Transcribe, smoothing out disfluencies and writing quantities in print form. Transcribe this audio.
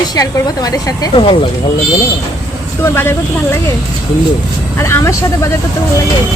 Share করবো তোমাদের সাথে। ভালো লাগে, ভালো লাগবে না? তোমার বাজার করতে ভালো লাগে? সুন্দর। আর আমার সাথে বাজার করতে ভালো লাগে?